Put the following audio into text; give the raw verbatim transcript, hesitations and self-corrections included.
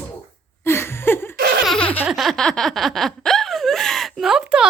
Ne yaptı?